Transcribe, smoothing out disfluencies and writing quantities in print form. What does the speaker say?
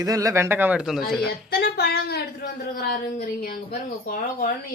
இதுவும் இல்லை, வெண்டைக்காவும் எடுத்து வந்து வச்சிருக்கேன். எத்தனை பழங்க எடுத்துட்டு வந்திருக்கிறாருங்கிறீங்க. அங்க பாருங்க, குழ குழன்னு.